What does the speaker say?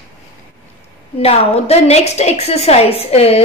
Now the next exercise is.